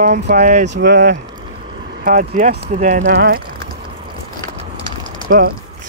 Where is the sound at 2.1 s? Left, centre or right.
Right.